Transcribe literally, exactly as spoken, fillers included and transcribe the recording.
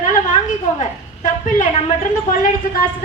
அதனால வாங்கிக்கோங்க, தப்பில்லை. நம்மகிட்ட இருந்து கொள்ளடிச்ச காசு.